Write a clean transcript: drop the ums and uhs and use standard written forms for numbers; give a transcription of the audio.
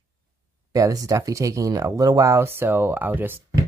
But yeah, this is definitely taking a little while, so I'll just